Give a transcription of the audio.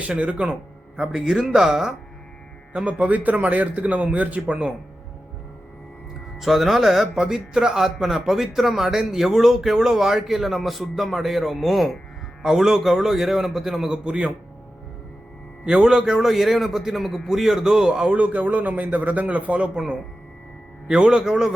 இருக்கணும். அப்படி இருந்தா நம்ம பவித்திரம் அடையறதுக்கு நம்ம முயற்சி பண்ணுவோம். ஸோ அதனால பவித்ர ஆத்மனா, பவித்திரம் அடைந்து எவ்வளோக்கு எவ்வளோ வாழ்க்கையில நம்ம சுத்தம் அடையிறோமோ அவ்வளோக்கு அவ்வளோ இறைவனை பற்றி நமக்கு புரியும். எவ்வளோக்கு எவ்வளோ இறைவனை பற்றி நமக்கு புரியறதோ அவ்வளோக்கு எவ்வளோ நம்ம இந்த விரதங்களை ஃபாலோ பண்ணுவோம். எவ்வளோக்கு எவ்வளோ.